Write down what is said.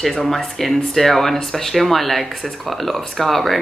On my skin still, and especially on my legs there's quite a lot of scarring.